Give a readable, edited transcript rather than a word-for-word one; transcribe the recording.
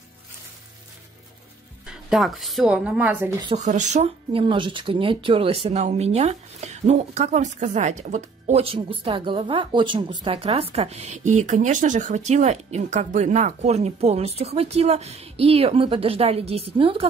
Так, все, намазали, все хорошо. Немножечко не оттерлась она у меня. Ну, как вам сказать, вот очень густая голова, очень густая краска. И, конечно же, хватило, как бы на корни полностью хватило. И мы подождали 10 минут, как